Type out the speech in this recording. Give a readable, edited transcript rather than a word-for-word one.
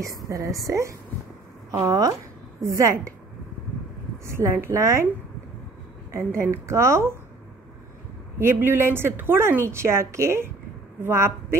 इस तरह से, और Z, slant line and then curve. ये ब्लू लाइन से थोड़ा नीचे आके वापस।